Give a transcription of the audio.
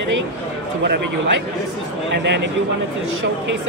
To whatever you like. And then if you wanted to showcase